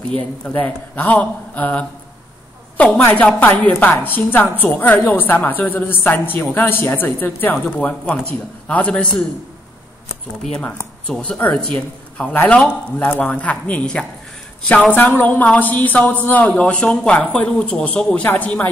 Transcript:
边，对不对？然后动脉叫半月瓣，心脏左二右三嘛，所以这边是三尖。我刚才写在这里，这样我就不会忘记了。然后这边是左边嘛，左是二尖。好，来喽，我们来玩玩看，念一下。小肠绒毛吸收之后，由胸管汇入左锁骨下静脉。